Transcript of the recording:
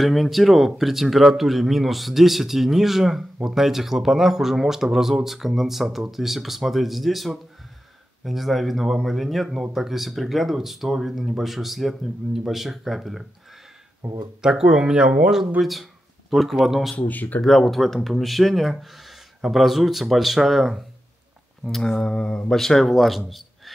Экспериментировал при температуре минус 10 и ниже, вот на этих клапанах уже может образовываться конденсат. Вот если посмотреть здесь вот, я не знаю, видно вам или нет, но вот так если приглядываться, то видно небольшой след небольших капелек. Вот. Такое у меня может быть только в одном случае, когда вот в этом помещении образуется большая, большая влажность.